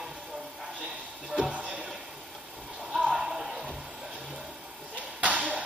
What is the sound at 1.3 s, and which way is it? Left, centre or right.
Music, right.